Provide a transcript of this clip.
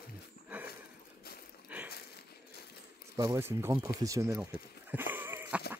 C'est pas vrai, c'est une grande professionnelle en fait.